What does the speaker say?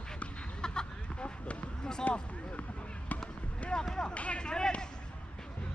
Too soft.